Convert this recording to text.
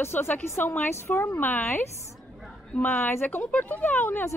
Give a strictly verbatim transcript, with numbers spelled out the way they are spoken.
Pessoas aqui são mais formais, mas é como Portugal, né? Às